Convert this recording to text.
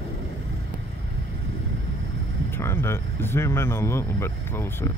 I'm trying to zoom in a little bit closer.